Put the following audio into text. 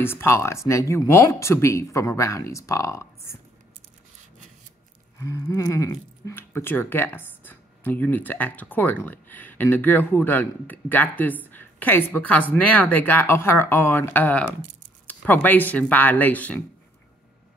These parts. Now, you want to be from around these parts. But you're a guest, and you need to act accordingly. And the girl who done got this case, because now they got her on probation violation.